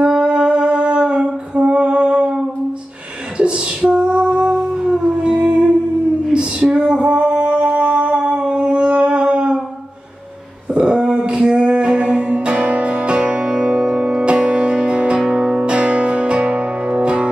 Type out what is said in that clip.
Circles, just trying to hold up again.